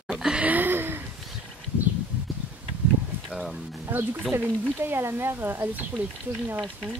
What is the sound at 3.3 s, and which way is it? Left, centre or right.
Speech, centre.